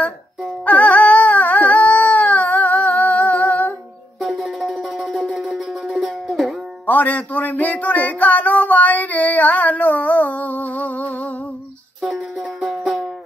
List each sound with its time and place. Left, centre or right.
0.7 s music: left
4.3 s music: centre
6.9 s a sound: left
12.1 s music: centre